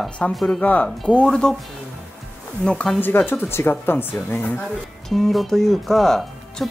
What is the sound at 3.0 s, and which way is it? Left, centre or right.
Speech, left.